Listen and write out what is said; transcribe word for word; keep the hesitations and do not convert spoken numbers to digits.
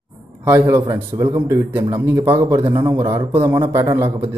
Hi hello friends, welcome to with Tamil. நீங்கள் பார்க்க போகிறது என்னென்னா ஒரு அற்புதமான பேட்டர்ன் லாக்கை பற்றி.